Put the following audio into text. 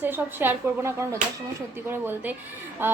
সেসব শেয়ার করবো না, কারণ রোজার সময় সত্যি করে বলতে।